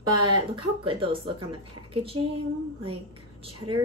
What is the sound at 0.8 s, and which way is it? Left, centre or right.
Speech, centre.